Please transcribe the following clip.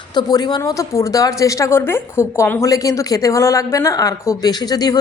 তো পরিমাণ মতো পুর দেওয়ার চেষ্টা করবে, খুব কম হলে কিন্তু খেতে ভালো লাগবে না, আর খুব বেশি যদি